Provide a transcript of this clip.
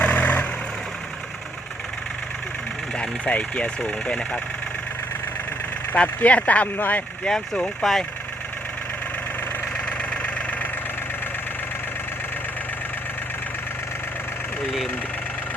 ดันใส่เกียร์สูงไปนะครับ ปรับเกียร์ต่ำหน่อย เกียร์สูงไป ลืม